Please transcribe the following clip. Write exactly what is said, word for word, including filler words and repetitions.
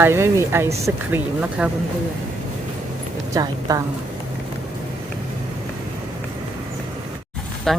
ไม่มีไอศครีมนะคะเพื่อนๆเดี๋ยวจ่ายตังค์ ตัง